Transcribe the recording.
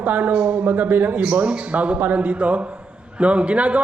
Paano mag-avail ng ibon bago pa nandito. No, ang ginagawa